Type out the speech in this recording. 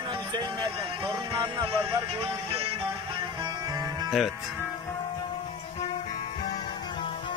Hüseyin Mercan torunlarına barbar koyun. Evet.